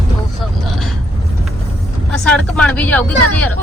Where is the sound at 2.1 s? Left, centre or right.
Centre.